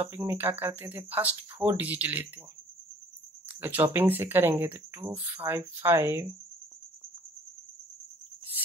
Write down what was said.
Chopping में क्या करते थे, फर्स्ट 4 डिजिट लेते हैं। अगर चॉपिंग से करेंगे तो 2 5 5।